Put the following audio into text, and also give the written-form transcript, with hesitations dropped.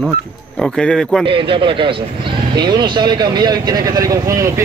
Noche. Ok, ¿desde cuándo? Entrar para la casa. Y uno sale cambiado y tiene que salir con fondo en los pies.